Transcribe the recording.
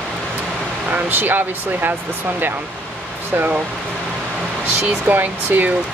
She obviously has this one down, so she's going to